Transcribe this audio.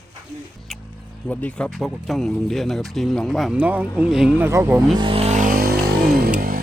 สวัสดีครับพบกับช่องลุงเดียนะครับทีมหลังบ้านน้ององค์เองนะครับผม